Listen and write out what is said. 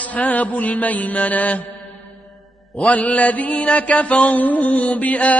أصحاب الميمنة. والذين كفروا.